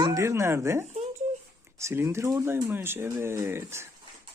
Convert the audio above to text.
Silindir nerede? Silindir oradaymış. Evet.